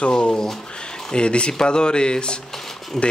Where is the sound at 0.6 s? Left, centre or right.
Left.